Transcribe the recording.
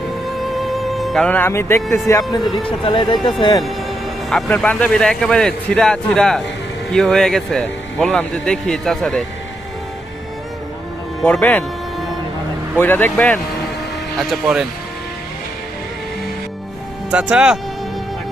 কারণ আমি দেখতেছি আপনি যে রিক্সা চালিয়ে যাইতেছেন, আপনার পাঞ্জাবিটা একেবারে ছিঁড়া ছিঁড়া কি হয়ে গেছে। বললাম যে দেখি চাচারে। পড়বেন? পয়রা দেখবেন? আচ্ছা পড়েন চাচা।